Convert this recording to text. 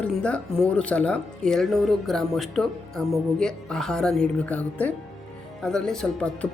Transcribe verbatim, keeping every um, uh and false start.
ರಿಂದ ಮೂರು ಸಲ ಎರಡುನೂರು ಗ್ರಾಮಷ್ಟು ಆ ಮಗುಗೆ ಆಹಾರ ನೀಡಬೇಕಾಗುತ್ತೆ. ಅದರಲ್ಲಿ ಸ್ವಲ್ಪ ತುಪ್ಪ.